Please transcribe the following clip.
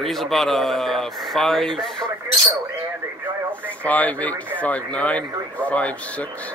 He's about a 5'8", 5'9", 5'6".